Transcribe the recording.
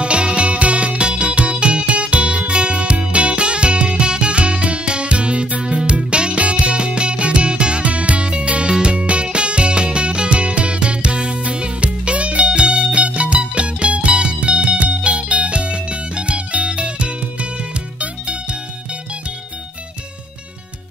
(no speech)